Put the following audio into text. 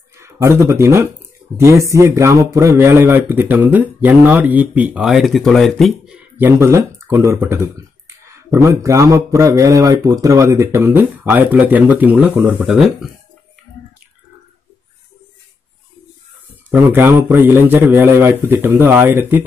அடுத்து பார்த்தீங்கன்னா தேசிய கிராமப்புற வேலைவாய்ப்பு திட்டம் வந்து NREP 1980 கொண்டு வரப்பட்டது. அப்புறமா கிராமப்புற வேலைவாய்ப்பு உத்தரவாத திட்டம் வந்து 1983 கொண்டு வரப்பட்டது. அப்புறமா கிராமப்புற இளைஞர் வேலைவாய்ப்பு திட்டம் வந்து